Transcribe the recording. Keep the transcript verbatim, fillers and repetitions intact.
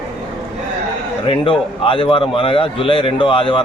రెండో ఆదివారం, అనగా జూలై రెండో ఆదివారం.